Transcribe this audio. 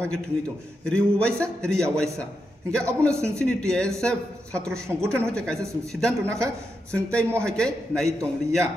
Haike thwngwi tongo. Riu waisa, riya waisa. Hinkhe obono chwng chini TISF chhatro songothon hoite kaisa chwng siddhanto nakha, chwng tei mo haikhe nai tongliya.